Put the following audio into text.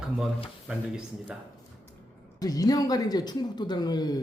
한번 만들겠습니다. 2년간 이제 충북도당을